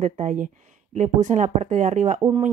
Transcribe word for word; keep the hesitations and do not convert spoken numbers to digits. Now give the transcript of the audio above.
Detalle. Le puse en la parte de arriba un muñeco.